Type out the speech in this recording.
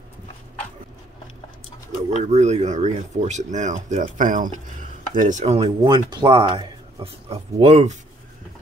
But we're really going to reinforce it now that I found that it's only one ply of wove.